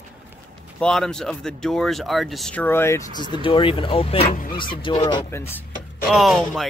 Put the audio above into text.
Bottoms of the doors are destroyed. Does the door even open? At least the door opens. Oh my